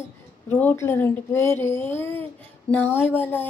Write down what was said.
ரோட்டில் ரெண்டு பேர் நாய் வலை.